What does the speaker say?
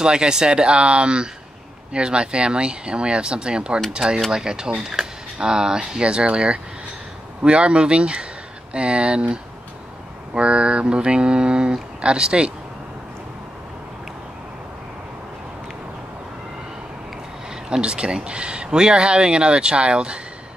Like I said, here's my family, and we have something important to tell you, like I told you guys earlier. We are moving, and we're moving out of state. I'm just kidding. We are having another child.